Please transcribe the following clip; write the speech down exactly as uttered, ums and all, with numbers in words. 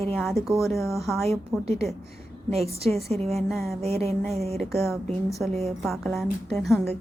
சரி, அதுக்கு ஒரு ஹாயை போட்டுட்டு நெக்ஸ்ட்டு சரி என்ன வேறு என்ன இருக்குது அப்படின்னு சொல்லி பார்க்கலான்ட்டு நாங்கள்.